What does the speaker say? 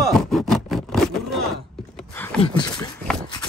Ура!